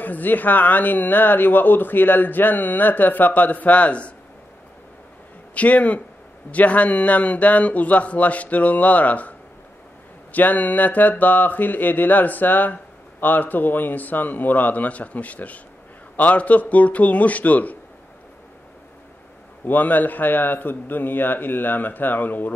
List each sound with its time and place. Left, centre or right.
0.0 s speech: left
5.5 s a man's voice: left
10.3 s a man's voice: left
19.6 s speech: left